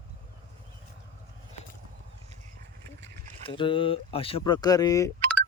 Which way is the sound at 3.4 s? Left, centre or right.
Centre.